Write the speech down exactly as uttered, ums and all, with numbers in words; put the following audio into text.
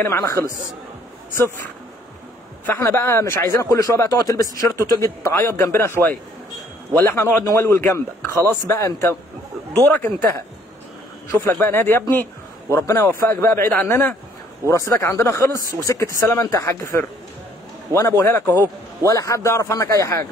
معانا خلص صفر. فإحنا بقى مش عايزينك كل شوية بقى تقعد تلبس تيشيرت وتيجي تعيط جنبنا شوية، ولا إحنا نقعد نولول جنبك. خلاص بقى انت دورك انتهى، شوف لك بقى نادي يا ابني، وربنا يوفقك بقى بعيد عننا، ورصيدك عندنا خلص، وسكه السلامة انت يا حاج فر. وأنا بقولها لك اهو، ولا حد يعرف عنك اي حاجة.